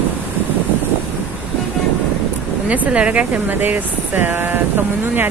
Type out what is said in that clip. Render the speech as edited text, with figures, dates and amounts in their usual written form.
الناس اللي رجعت المدارس طمنوني.